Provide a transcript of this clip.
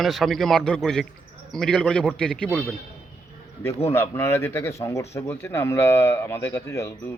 স্বামীকে মারধর করেছে, মেডিকেল কলেজে ভর্তি হয়েছে, কি বলবেন? দেখুন, আপনারা যেটাকে সংঘর্ষ বলছেন, আমরা আমাদের কাছে যতদূর